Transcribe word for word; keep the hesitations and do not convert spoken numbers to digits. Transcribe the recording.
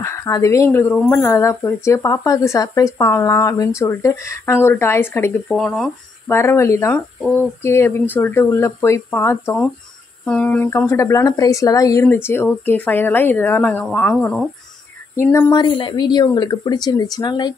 அதுவே எங்களுக்கு ரொம்ப நல்லதாக போயிடுச்சு. பாப்பாவுக்கு சர்ப்ரைஸ் பண்ணலாம் அப்படின்னு சொல்லிட்டு நாங்கள் ஒரு டாய்ஸ் கடைக்கு போனோம். வர வழி தான் ஓகே அப்படின்னு சொல்லிட்டு உள்ளே போய் பார்த்தோம். கம்ஃபர்டபுளான ப்ரைஸில் தான் இருந்துச்சு. ஓகே, ஃபைனலாக இதை தான் நாங்கள் வாங்கினோம். இந்த மாதிரி இல்லை வீடியோ உங்களுக்கு பிடிச்சிருந்துச்சுன்னா லைக்.